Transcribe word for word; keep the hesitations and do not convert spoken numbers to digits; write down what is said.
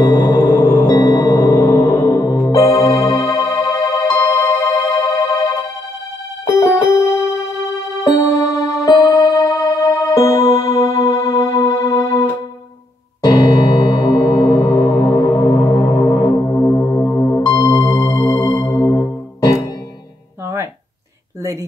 All right, Lady.